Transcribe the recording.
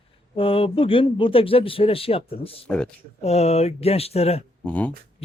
Bugün burada güzel bir söyleşi yaptınız. Evet. Gençlere Hı hı.